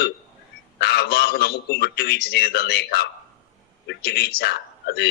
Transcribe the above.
അള്ളാഹു നമുക്കും വിട്ടുവീഴ്ച ചെയ്ത് തന്നേക്കാം. വിട്ടുവീഴ്ച അത്.